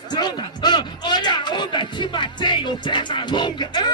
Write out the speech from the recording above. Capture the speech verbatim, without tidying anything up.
Onda, ah, olha a onda, te matei, ô perna longa.